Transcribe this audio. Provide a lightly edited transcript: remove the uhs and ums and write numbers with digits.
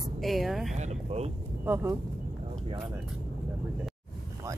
Air. I had a boat. I would be on it every day.